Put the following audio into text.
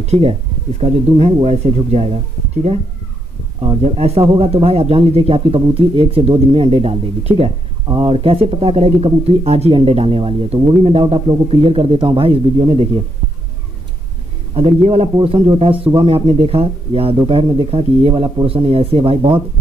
ठीक है। इसका जो दुम है वो ऐसे झुक जाएगा, ठीक है। और जब ऐसा होगा तो भाई आप जान लीजिए कि आपकी कबूतरी 1 से 2 दिन में अंडे डाल देगी, ठीक है। और कैसे पता करें कि कबूतरी आज ही अंडे डालने वाली है, तो वो भी मैं डाउट आप लोगों को क्लियर कर देता हूँ भाई इस वीडियो में। देखिए, अगर ये वाला पोर्शन जो होता है सुबह में आपने देखा या दोपहर में देखा कि ये वाला पोर्शन ऐसे भाई बहुत।